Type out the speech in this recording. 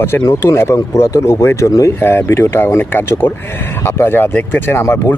আছে, নতুন এবং পুরাতন উভয়ের জন্যই ভিডিওটা অনেক কার্যকর। আপনারা যারা দেখতেছেন আমার ভুল।